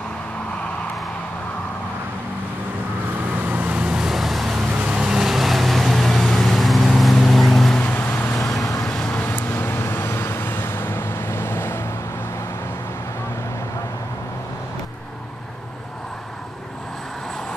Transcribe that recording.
(no speech)